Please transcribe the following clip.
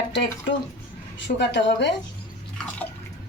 একটা একটু শুকাতে হবে।